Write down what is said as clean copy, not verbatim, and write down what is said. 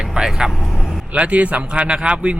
ไปครับ และที่สำคัญนะครับวิ่ง